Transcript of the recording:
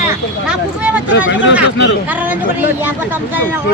నా కుకుమే.